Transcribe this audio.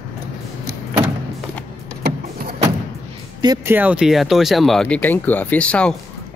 Tiếp theo thì tôi sẽ mở cái cánh cửa phía sau.